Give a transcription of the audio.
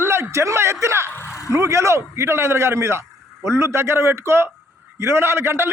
జన్మ ఎత్తిన నువ్వు గెలు ఈటల రాజేందర్ గారి మీద. ఒళ్ళు దగ్గర పెట్టుకో. 24 గంటలు.